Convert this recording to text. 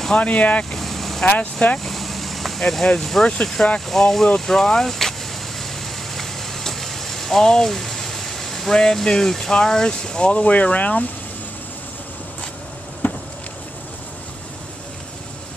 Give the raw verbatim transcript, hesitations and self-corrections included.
Pontiac Aztek. It has Versatrax all-wheel drive, all brand new tires all the way around.